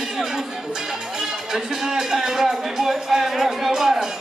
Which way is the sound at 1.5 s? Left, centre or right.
Centre.